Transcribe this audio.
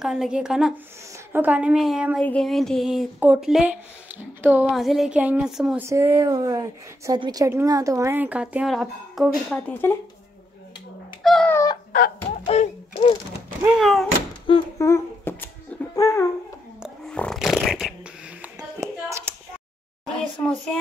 खाने लगी है खाना, और खाने में है हमारी गई हुई थी कोटले, तो वहाँ से लेके आई हैं समोसे और साथ में चटनियाँ, तो वहाँ खाते हैं और आपको भी दिखाते हैं। चले। ये समोसे हैं।